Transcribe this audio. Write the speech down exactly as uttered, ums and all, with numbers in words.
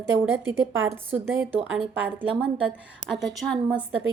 तेवढ्यात तिथे पार्थसुद्धा येतो आणि पार्थला म्हणतात, आता छान मस्तपैकी.